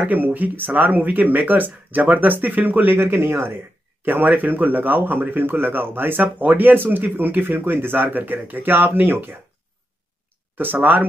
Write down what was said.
Salaar movie के makers जबरदस्ती film को लेकर के नहीं आ रहे हैं कि हमारे फिल्म को लगाओ, हमारे फिल्म को लगाओ। भाई साहब, ऑडियंस उनकी फिल्म को इंतजार करके रखे, क्या आप नहीं हो क्या? तो सलार।